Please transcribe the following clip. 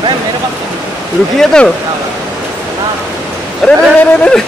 रुकिए तो। अरे अरे अरे अरे।